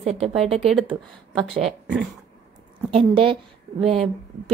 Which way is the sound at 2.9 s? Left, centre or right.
Right.